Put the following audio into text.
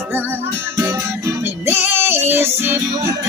Na iniisip.